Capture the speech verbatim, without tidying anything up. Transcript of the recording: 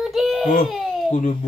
Oh, kudu.